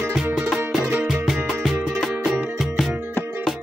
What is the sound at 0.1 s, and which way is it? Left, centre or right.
Music, centre.